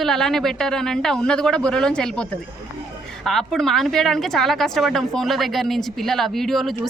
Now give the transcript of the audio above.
అలానే పెట్టారు అని అంటే ఉన్నది కూడా బుర్రలోంచి వెళ్ళిపోతుంది. అప్పుడు మానిపించడానికి చాలా కష్టపడ్డాం. ఫోన్ల దగ్గర నుంచి పిల్లలు ఆ వీడియోలు చూసి.